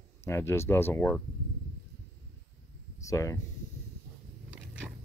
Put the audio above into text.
That just doesn't work. So.